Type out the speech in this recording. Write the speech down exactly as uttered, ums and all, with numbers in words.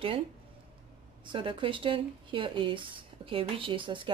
So the question here is, okay, which is a